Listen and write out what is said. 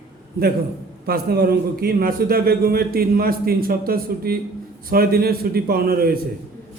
দেখো 5 নম্বর অঙ্ক কি, মাসুদা বেগমের 3 মাস 3 সপ্তাহ ছুটি 6 দিনের ছুটি পাওনা রয়েছে।